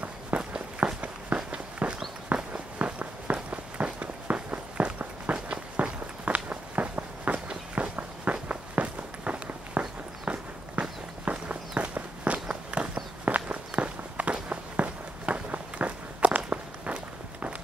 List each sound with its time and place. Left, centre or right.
0.3 s walk: right
7.3 s walk: right